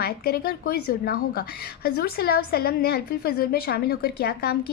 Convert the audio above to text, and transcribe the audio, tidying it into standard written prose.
करेगा और कोई जुल्म ना होगा। हज़ूर सल्लल्लाहु अलैहि वसल्लम ने हल्फुल फजूल में शामिल होकर क्या काम किया?